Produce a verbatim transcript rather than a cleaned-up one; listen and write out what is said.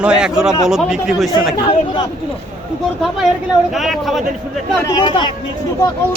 হয় এক জোড়া বলদ বিক্রি হয়েছে নাকি? তুই গরু থাপা হের গেলে।